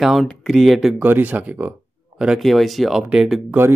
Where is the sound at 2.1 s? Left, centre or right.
Centre.